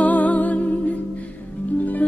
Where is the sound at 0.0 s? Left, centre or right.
Left.